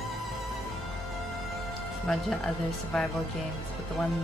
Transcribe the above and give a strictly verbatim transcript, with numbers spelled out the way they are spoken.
A bunch of other survival games, but the one